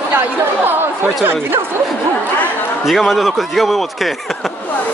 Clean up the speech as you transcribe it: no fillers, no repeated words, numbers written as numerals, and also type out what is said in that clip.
야, 이거 봐. 서희천 여기. 니네가 써놓고 뭘 어떡해. 네가 만들어놓고 네가 보면 어떡해.